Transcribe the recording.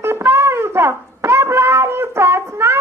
February 3rd.